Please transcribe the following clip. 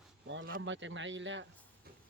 หมอลำมาจากไหนอีกแล้ว